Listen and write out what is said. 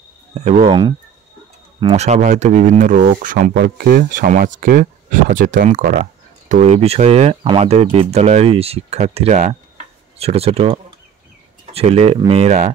এবং মশাবাহিত বিভিন্ন রোগ সম্পর্কে সমাজকে সচেতন করা। তো এ বিষয়ে আমাদের বিদ্যালয়েরই শিক্ষার্থীরা, ছোট ছোট ছেলে মেয়েরা।